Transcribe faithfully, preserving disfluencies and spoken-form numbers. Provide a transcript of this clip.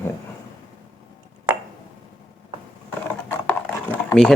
มีแค่